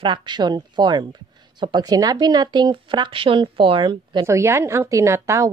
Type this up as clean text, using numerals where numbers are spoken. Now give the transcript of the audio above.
Fraction form. So, pag sinabi nating fraction form, so yan ang tinatawag.